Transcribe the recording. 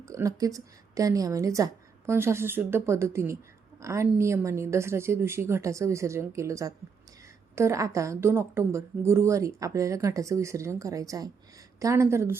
नक्कीच त्या नियमाने जा, पण शास्त्रशुद्ध पद्धतीने आणि नियमाने दसऱ्याच्या दिवशी घटाचं विसर्जन केलं जातं. तर आता 2 ऑक्टोबर गुरुवारी आपल्याला घटाचं विसर्जन करायचं आहे. त्यानंतर.